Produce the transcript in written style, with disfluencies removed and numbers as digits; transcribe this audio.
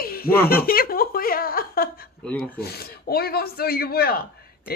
뭐야? 이게 뭐야? 어디 갔어? 어이가 없어. 이게 뭐야?